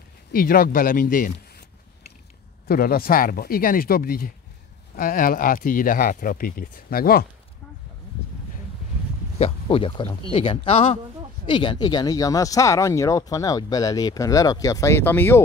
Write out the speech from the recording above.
Így rakd bele, mint én. Tudod, a szárba. Igen, és dobd így el át így ide hátra a piglit. Megvan? Ja, úgy akarom. Igen. Aha. Igen, mert a szár annyira ott van, nehogy belelépjön, lerakja a fejét, ami jó.